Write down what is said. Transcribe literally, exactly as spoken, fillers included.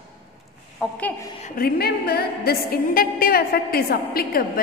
Okay, remember, this inductive effect is applicable.